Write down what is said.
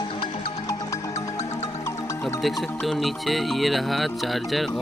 अब देख सकते हो नीचे ये रहा चार्जर।